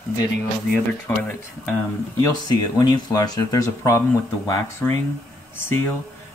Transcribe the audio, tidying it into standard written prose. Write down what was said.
Video of the other toilet. You'll see it when you flush. If there's a problem with the wax ring seal,